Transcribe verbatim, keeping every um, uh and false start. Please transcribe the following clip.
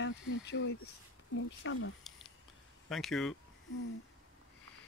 Out and enjoy the warm summer. Thank you. Mm.